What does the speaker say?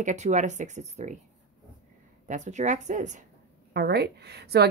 Take a 2 out of 6, it's 3. That's what your x is. All right. So